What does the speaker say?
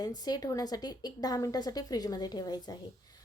Set होण्यासाठी एक 10 मिनटासाठी फ्रीजमध्ये ठेवायचं आहे.